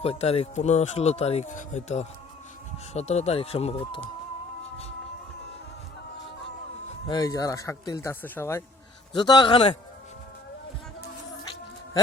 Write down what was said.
কয় তারিখ? 15-16 তারিখ, হয়তো 17 তারিখ সম্ভবত। এই যারা শাক তুলতেছে সবাই, জুতা ওখানে।